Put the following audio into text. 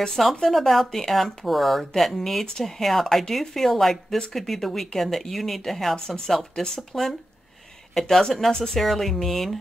There's something about the Emperor that needs to have, I do feel like this could be the weekend that you need to have some self-discipline. It doesn't necessarily mean